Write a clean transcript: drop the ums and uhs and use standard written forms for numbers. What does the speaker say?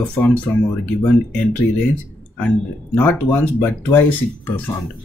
Performed from our given entry range, and not once but twice it performed.